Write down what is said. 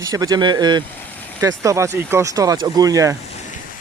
Dzisiaj będziemy testować i kosztować ogólnie.